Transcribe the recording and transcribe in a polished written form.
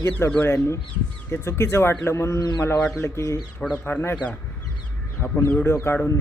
बघितलं डोळ्यांनी, ते चुकीचं वाटलं, म्हणून मला वाटलं की थोडंफार नाही का आपण व्हिडिओ काढून.